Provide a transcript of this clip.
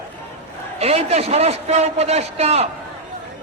এই যে স্বরাষ্ট্র উপদেষ্টা।